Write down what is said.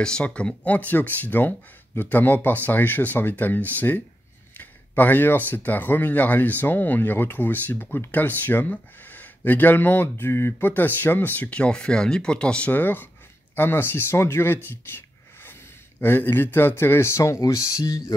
Comme antioxydant, notamment par sa richesse en vitamine C. Par ailleurs, c'est un reminéralisant, on y retrouve aussi beaucoup de calcium, également du potassium, ce qui en fait un hypotenseur, amincissant, diurétique. Il était intéressant aussi